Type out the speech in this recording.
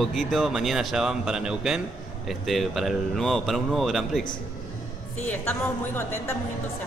Poquito, mañana ya van para Neuquén, para un nuevo Grand Prix. Sí, estamos muy contentas, muy entusiasmadas.